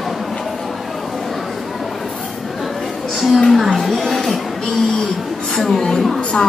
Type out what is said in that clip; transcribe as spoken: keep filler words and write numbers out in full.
เชิญหมายเลข บี ศูนย์ สอง